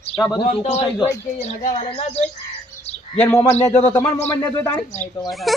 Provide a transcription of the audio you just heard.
તો આ બધું ચોખ્ખું થઈ ગયું. જોઈ જ જઈએ, હગાવાલા ના જોઈ. યાર મોમન ને જતો, તમાર મોમન ને જોઈ તાણી. હા, એ તો વાત.